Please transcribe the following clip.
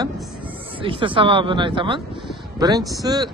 Ikkita sababini aytaman. Birinchisi.